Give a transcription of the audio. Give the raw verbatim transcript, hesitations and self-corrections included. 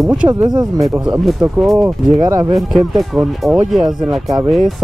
Muchas veces me, o sea, me tocó llegar a ver gente con ollas en la cabeza.